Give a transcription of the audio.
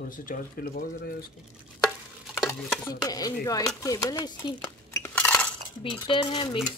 थोड़ा सा चार्ज पे लगाओ जरा यार इसको। ठीक है, एंड्रॉइड केबल है इसकी, बीटर है, मिक्सर।